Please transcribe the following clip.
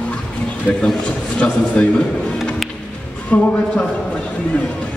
Jak tam z czasem stoimy? Połowę czasu właśnie minęło.